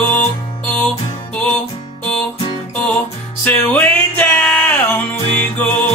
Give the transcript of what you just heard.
Oh, oh, oh, oh, oh. Say way down we go.